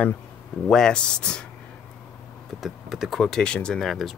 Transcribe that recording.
West. Put the quotations in there. There's